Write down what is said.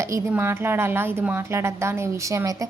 ఇది మాట్లాడాలా, ఇది మాట్లాడద్దా అనే విషయం అయితే.